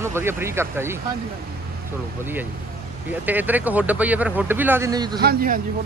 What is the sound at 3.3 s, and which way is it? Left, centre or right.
Speech, centre.